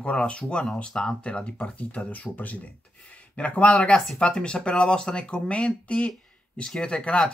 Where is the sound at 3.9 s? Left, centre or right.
Centre.